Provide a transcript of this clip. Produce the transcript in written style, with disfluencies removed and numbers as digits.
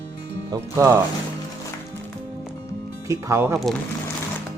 แล้วก็ พริกเผาครับผม